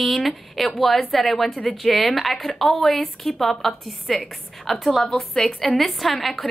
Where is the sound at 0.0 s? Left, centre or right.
Centre.